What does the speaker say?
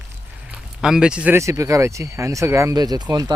आंब्याचीच recipe करायची आणि सगळ्या आंब्याच्यात कोणता.